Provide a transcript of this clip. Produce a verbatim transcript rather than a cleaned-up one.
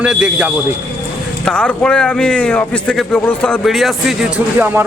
দেখ যাবো দেখ। তারপরে আমি অফিস থেকে ব্যবস্থা বেরিয়ে আসছি, যে শুনছি আমার।